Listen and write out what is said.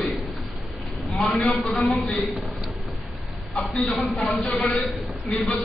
মাননীয় প্রধানমন্ত্রী, আপনি যখন পঞ্চগড়ে নির্বাচন